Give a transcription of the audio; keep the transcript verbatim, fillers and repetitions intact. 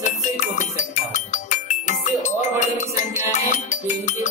सबसे छोटी संख्या हो गई। इससे और बड़ी भी संख्या है तो इनके।